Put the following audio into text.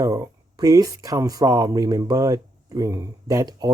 Peace come from remembering that.